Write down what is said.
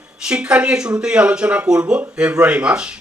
শিক্ষা নিয়ে শুরুতেই আলোচনা করব। ফেব্রুয়ারি মাস।